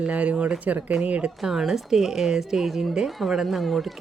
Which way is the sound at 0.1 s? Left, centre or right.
Right.